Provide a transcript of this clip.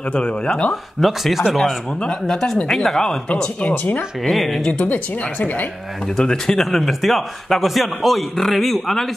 Ya te lo digo ya. ¿No? No existe lugar en el mundo. ¿No te has metido? He indagado en todos. ¿En China? Sí. ¿En YouTube de China? No sé qué hay. En YouTube de China no he investigado. La cuestión, hoy, review, análisis.